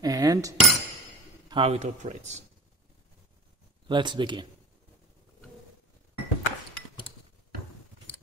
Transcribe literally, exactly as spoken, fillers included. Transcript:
and how it operates. Let's begin.